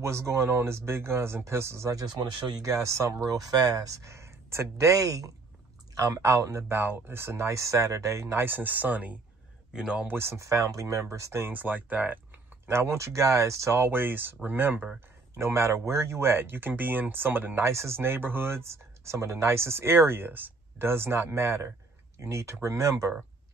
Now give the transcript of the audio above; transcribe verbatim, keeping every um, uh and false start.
What's going on? It's Big Guns and Pistols. I just want to show you guys something real fast. Today, I'm out and about. It's a nice Saturday, nice and sunny. You know, I'm with some family members, things like that. Now, I want you guys to always remember, no matter where you at, you can be in some of the nicest neighborhoods, some of the nicest areas. Does not matter. You need to remember